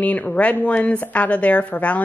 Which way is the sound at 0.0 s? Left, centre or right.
Left.